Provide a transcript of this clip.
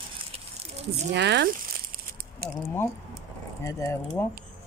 مزيان. ها هما، هذا هو.